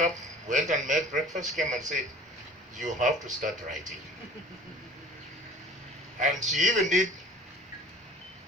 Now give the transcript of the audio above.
Up, went and made breakfast, came and said, "You have to start writing." And she even did.